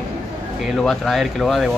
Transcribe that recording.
Que él lo va a traer, que lo va a devolver.